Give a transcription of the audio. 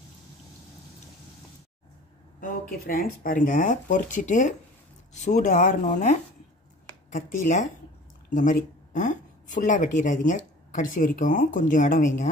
Okay friends, பாருங்கள், பொரிச்சிட்டு சூடு ஆறணுன்னு கத்தியில் இந்த மாதிரி ஃபுல்லாக வெட்டிடாதீங்க, கடைசி வரைக்கும் கொஞ்சம் இடம் வைங்க.